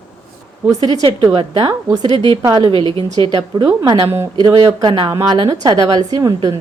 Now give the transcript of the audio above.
ఉసిరి చెట్టు వద్ద ఉసిరి దీపాలు వెలిగించేటప్పుడు మనము 21 నామాలను చదవాల్సి ఉంటుంది.